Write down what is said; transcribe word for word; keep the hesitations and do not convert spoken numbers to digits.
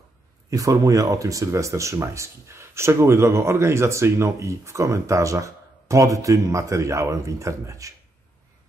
Informuje o tym Sylwester Szymański. Szczegóły drogą organizacyjną i w komentarzach pod tym materiałem w internecie.